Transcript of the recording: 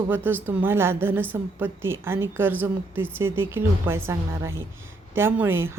सोबतच तुम्हाला धनसंपत्ती आणि कर्जमुक्तीचे देखील उपाय सांगणार आहे. त्यामुळे.